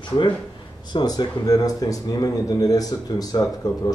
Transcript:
Čuje. Samo sekund da ja nastavim snimanje, da ne resetujem sat kao prošli.